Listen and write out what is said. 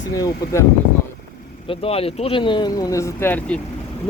Його подерли, не знаю. Педалі теж не, ну, не затерті.